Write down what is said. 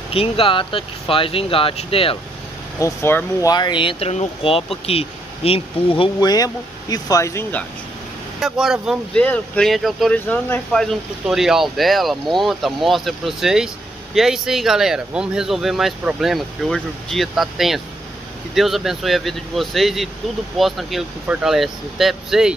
Que engata, que faz o engate dela. Conforme o ar entra no copo aqui, empurra o êmbolo e faz o engate. E agora vamos ver, o cliente autorizando, nós faz um tutorial dela, monta, mostra para vocês. E é isso aí, galera, vamos resolver mais problemas, que hoje o dia tá tenso. Que Deus abençoe a vida de vocês e tudo posso naquilo que fortalece. Até pra vocês.